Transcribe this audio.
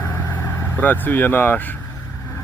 Працює наш.